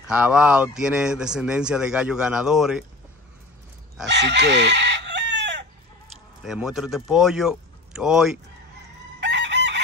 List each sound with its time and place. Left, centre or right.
0.1 s a man's voice: centre
4.0 s chicken: right
6.4 s a man's voice: centre
9.2 s chicken: right